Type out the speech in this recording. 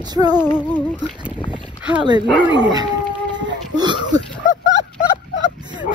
Control. Hallelujah.